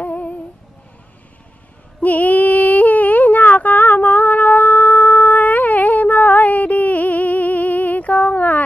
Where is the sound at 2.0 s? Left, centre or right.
Left.